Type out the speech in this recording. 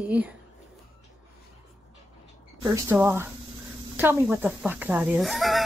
First of all, tell me what the fuck that is.